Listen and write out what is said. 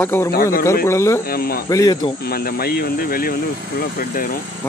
தாக்கம் வரும்போது அந்த கருப்பு கலரில் வெளியேற்றும். அந்த மை வந்து வெளியே வந்து ஃபுல்லாக ஸ்ப்ரெட் ஆயிரும்.